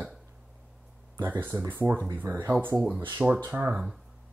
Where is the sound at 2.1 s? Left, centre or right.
Right.